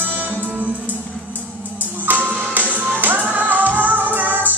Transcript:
(no speech)